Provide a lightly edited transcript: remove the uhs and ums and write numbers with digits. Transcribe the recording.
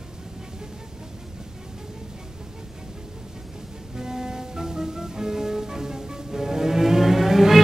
(no speech)